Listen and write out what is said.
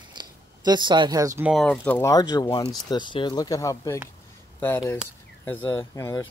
This side has more of the larger ones this year. Look at how big that is. As a, you know, there's